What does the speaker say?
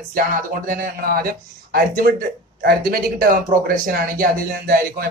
മനസ്സിലാണ്. അതുകൊണ്ട് തന്നെ നിങ്ങൾ ആദ്യം അരിത്തമെറ്റിക് പ്രോഗ്രഷൻ ആണെങ്കിൽ അതിൽ എന്തായിരിക്കും?